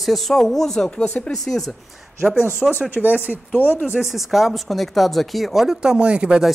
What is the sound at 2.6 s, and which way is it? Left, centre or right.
Speech, centre.